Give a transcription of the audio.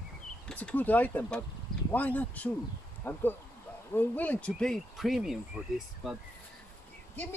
It's a good item, but why not two? I'm willing to pay premium for this, but give me.